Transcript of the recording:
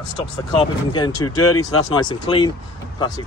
Stops the carpet from getting too dirty, so that's nice and clean. Plastic.